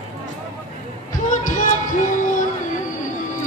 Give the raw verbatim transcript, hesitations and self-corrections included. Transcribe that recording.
พุทธคุณ